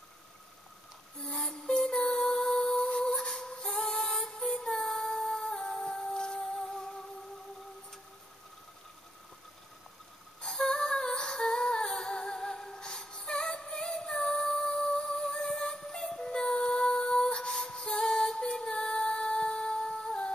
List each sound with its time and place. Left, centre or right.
1.3 s music: centre
10.4 s humming: centre